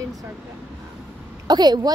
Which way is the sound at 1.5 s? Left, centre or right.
Right.